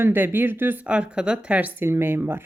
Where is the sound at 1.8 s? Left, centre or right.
Right.